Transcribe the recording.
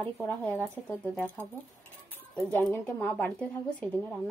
করা হয়ে গেছে, তো দেখাবো। তো যেদিনকে মা বাড়িতে থাকবে সেই দিনে রান্না।